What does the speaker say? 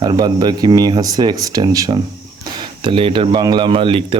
আর বাদ বাকি মি হচ্ছে এক্সটেনশন। তাহলে এটার বাংলা আমরা লিখতে।